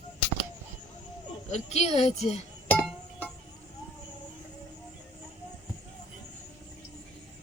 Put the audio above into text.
ওর কি হয়েছে?